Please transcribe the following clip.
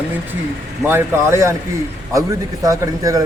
అందించి మా యొక్క ఆలయానికి అభివృద్ధికి సహకరించగల.